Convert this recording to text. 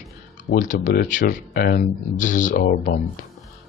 وال temperature, and this is our pump.